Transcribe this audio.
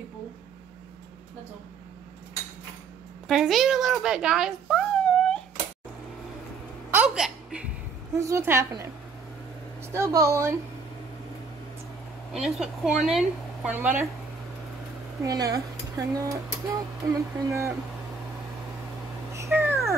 People. That's all. Okay, see you in a little bit, guys. Bye. Okay. This is what's happening. Still bowling. I'm gonna put corn in, corn butter. I'm gonna turn that. Nope, I'm gonna turn that. Sure.